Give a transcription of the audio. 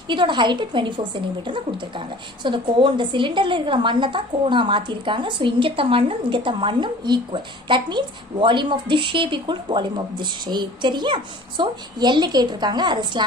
இதோட ஹைட்டு 24 சென்டிமீட்டர்னு கொடுத்துருக்காங்க. ஸோ இந்த கோன், இந்த சிலிண்டரில் இருக்கிற மண்ணை தான் கோனாக மாற்றிருக்காங்க. ஸோ இங்கத்த மண்ணும் இங்கத்த மண்ணும் equal. That means volume of this shape equal volume of this shape. சரியா? ஸோ எல் கேட்டிருக்காங்க, அது.